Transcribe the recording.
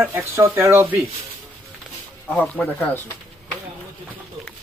113B। আহক, মই দেখাই আছোঁ।